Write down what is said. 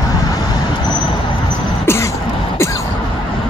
(no speech)